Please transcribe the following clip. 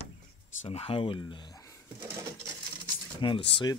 سنحاول استكمال الصيد.